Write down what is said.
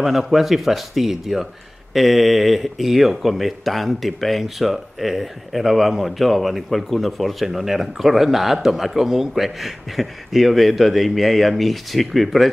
Davano quasi fastidio. E io, come tanti, penso, eravamo giovani, qualcuno forse non era ancora nato, ma comunque io vedo dei miei amici qui presenti.